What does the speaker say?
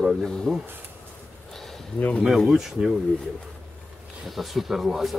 Уровнем, ну, мы луч не увидим. Это супер лазер.